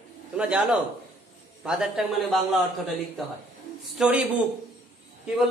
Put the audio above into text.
তোমরা জানো mother tongue মানে বাংলা অর্থটা লিখতে হয়। স্টোরি বুক কি বললাম?